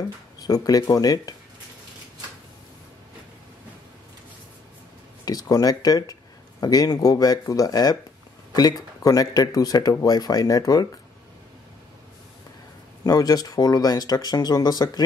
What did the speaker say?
So click on it. It is connected. Again, go back to the app, click connected to set up Wi-Fi network. Now just follow the instructions on the screen.